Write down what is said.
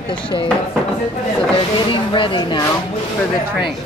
The shades. So they're getting ready now for the train.